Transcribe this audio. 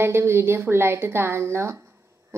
എന്റെ വീഡിയോ ഫുള്ളായിട്ട് കാണണം.